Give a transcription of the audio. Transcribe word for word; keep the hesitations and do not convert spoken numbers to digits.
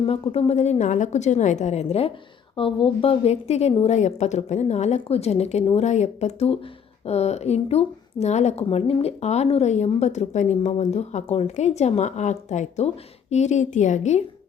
ನಿಮ್ಮ ಕುಟುಂಬದಲ್ಲಿ ನಾಲ್ಕು ಜನ ಇದ್ದಾರೆ ಅಂದರೆ ಒಬ್ಬ ವ್ಯಕ್ತಿಗೆ ನೂರ ಎಪ್ಪತ್ತು ರೂಪಾಯಿನ ನಾಲ್ಕು ಜನಕ್ಕೆ ನೂರ ಎಪ್ಪತ್ತು ಇಂಟು ನಾಲ್ಕು ಮಾಡಿ ನಿಮಗೆ ಆರುನೂರ ಎಂಬತ್ತು ರೂಪಾಯಿ ನಿಮ್ಮ ಒಂದು ಅಕೌಂಟ್ಗೆ ಜಮಾ ಆಗ್ತಾಯಿತ್ತು. ಈ ರೀತಿಯಾಗಿ.